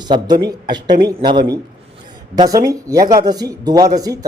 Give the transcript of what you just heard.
Saptami, Ashtami, Navami, Dashami, Ekadashi, Dwadashi,